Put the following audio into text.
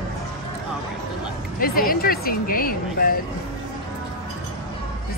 All right, good luck. It's an interesting game, but.